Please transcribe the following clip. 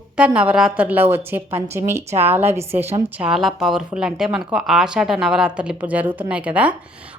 గుప్త నవరాత్రుల్లో వచ్చే పంచమి చాలా విశేషం, చాలా పవర్ఫుల్. అంటే మనకు ఆషాఢ నవరాత్రులు ఇప్పుడు జరుగుతున్నాయి కదా.